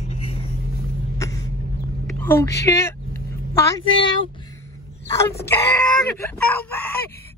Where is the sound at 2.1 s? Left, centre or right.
Centre.